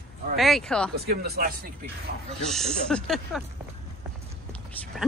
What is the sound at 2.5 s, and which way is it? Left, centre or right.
Speech, centre.